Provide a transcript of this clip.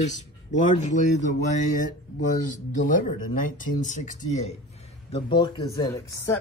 Is largely the way it was delivered in 1968. The book is in exceptional.